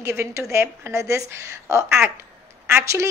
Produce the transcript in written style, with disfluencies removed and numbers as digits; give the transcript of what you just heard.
Given to them under this act. Actually,